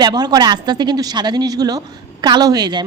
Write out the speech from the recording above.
ব্যবহার করে আস্তে আস্তে কিন্তু সাদা জিনিসগুলো কালো হয়ে যায়।